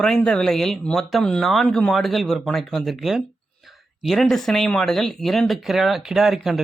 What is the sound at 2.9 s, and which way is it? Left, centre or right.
Speech, centre.